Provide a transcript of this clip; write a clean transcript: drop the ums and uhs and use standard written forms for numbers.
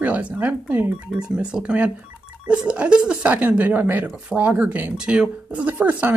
Realize now I haven't played any videos of Missile Command. This is the second video I made of a Frogger game too. This is the first time.